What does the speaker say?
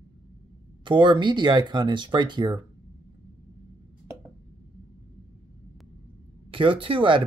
For me, the icon is right here. Go to add